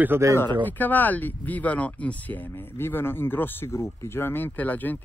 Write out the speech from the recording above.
Allora, i cavalli vivono insieme, vivono in grossi gruppi, generalmente la gente